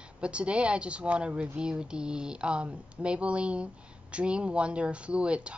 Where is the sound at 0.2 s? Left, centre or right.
Right.